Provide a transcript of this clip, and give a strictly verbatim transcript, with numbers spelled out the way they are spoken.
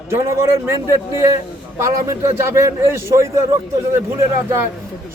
জনগণের ম্যান্ডেট নিয়ে পার্লামেন্টে যাবেন, এই শহীদের রক্ত যাতে ভুলে না যায়।